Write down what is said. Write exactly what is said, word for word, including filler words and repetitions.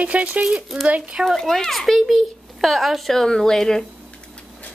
Can I show you like how it works, baby? Uh, I'll show them later.